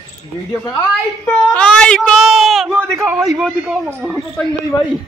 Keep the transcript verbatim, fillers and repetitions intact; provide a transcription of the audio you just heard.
Video का आई बो आई बो वो दिखाओ भाई, वो दिखाओ, वो पतंग गई भाई।